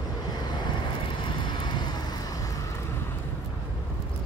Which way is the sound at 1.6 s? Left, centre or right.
Left.